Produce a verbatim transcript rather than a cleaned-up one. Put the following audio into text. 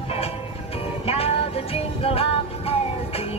Now the jingle hop has begun.